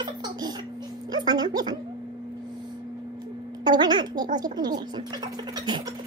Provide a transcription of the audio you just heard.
That was fun though. We had fun. But we were not the oldest people in there either, so.